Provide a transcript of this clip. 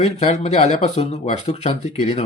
नवीन फ्लॅटमध्ये आल्यापासून वास्तुशांती केली नव्हती.